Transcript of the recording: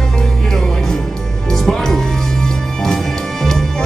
You know, like the spy movies.